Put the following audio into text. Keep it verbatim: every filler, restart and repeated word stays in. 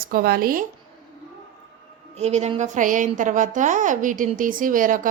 చేసుకోవాలి. ఈ విధంగా ఫ్రై అయిన తర్వాత వీటిని తీసి వేరొక.